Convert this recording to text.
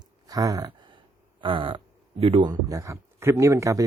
ค่า ดูดวงนะครับ คลิปนี้เป็นการพย